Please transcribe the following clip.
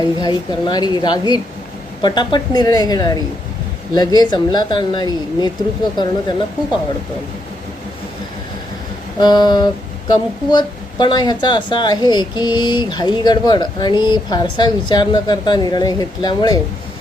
घाईघाई करणारी, रागीट, पटापट निर्णय घेणारी, लगेच अंमलात आणणारी, नेतृत्व करणं त्यांना खूप आवडतं. कमकुवतपणा ह्याचा असा आहे की घाई गडबड आणि फारसा विचार न करता निर्णय घेतल्यामुळे.